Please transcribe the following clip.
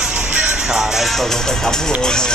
Caralho, essa zona tá cabulosa, mano.